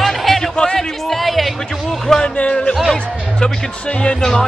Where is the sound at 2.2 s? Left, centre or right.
Left.